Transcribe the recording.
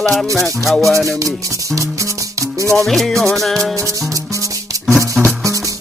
La na kawana mi. Nomi yona.